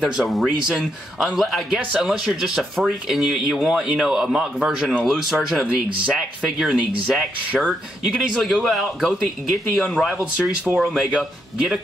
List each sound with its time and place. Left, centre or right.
0.1 s a man's voice: centre
9.8 s speech: centre
10.1 s a man's voice: centre